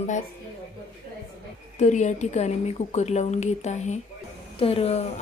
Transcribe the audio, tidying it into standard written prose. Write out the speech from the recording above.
भात. तर या ठिकाणी मी कुकर लावून घेत आहे. तर.